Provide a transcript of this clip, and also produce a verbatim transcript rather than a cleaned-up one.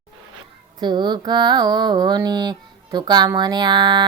चुकवोनी. तुका म्हणे.